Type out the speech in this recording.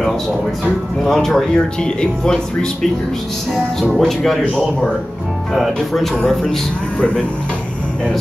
All the way through, and on to our ERT 8.3 speakers. So what you got here is all of our differential reference equipment, and it's